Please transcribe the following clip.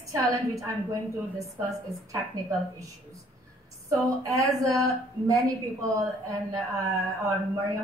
Challenge which I'm going to discuss is technical issues. So as many people and or Mariam.